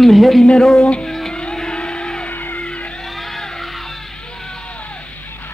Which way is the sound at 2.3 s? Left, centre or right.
Left.